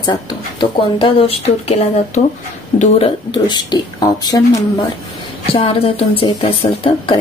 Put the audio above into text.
जातो. तो कोणता दोष दूर केला जातो? दूरदृष्टी. ऑप्शन नंबर 4 जर तुमचे येत असेल तर.